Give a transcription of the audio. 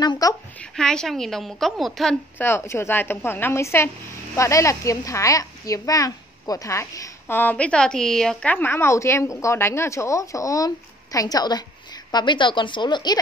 5 cốc, 200.000 đồng một cốc một thân, chiều dài tầm khoảng 50 cm. Và đây là kiếm Thái ạ, kiếm vàng của Thái. Bây giờ thì các mã màu thì em cũng có đánh ở chỗ thành chậu rồi. Và bây giờ còn số lượng ít.